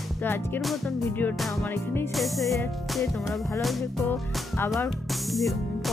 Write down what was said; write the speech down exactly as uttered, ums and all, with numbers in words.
তো আজকের মতন ভিডিওটা আমার এখানেই শেষ হয়ে যাচ্ছে। তোমরা ভালো থেকো, আবার।